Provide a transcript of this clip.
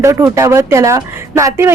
ठोठावत त्याला नातेवाईक.